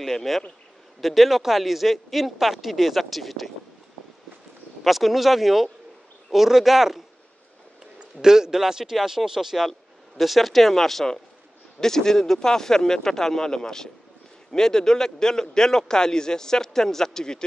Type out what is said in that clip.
Les maires, de délocaliser une partie des activités. Parce que nous avions, au regard de la situation sociale de certains marchands, décidé de ne pas fermer totalement le marché, mais de délocaliser certaines activités.